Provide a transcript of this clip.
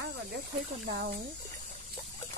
Còn đéo thấy con nào ấy.